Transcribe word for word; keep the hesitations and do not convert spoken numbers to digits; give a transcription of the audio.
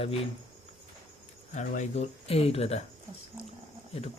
আৰু আহি গ'ল এইটো এটা, এইটো।